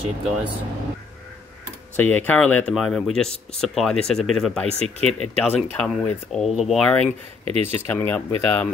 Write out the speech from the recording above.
Shit, guys. So yeah, currently at the moment, we just supply this as a bit of a basic kit. It doesn't come with all the wiring. It is just coming up with